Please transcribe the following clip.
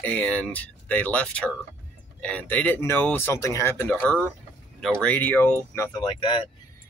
And they left her. And they didn't know something happened to her. No radio, nothing like that.